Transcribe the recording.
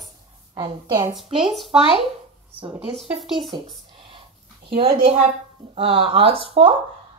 And tens place 5, so it is 56. Here they have asked for